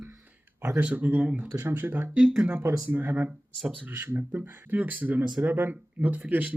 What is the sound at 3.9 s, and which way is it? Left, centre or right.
Speech, right.